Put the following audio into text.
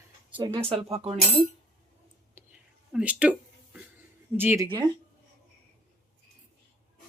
So ಹಿಂಗೆ ಸ್ವಲ್ಪ ಹಾಕೊಂಡೀನಿ. ಒಂದಿಷ್ಟು ಜೀರಿಗೆ.